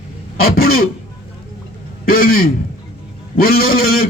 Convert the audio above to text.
అప్పుడు ఏది ఒల్లోనే.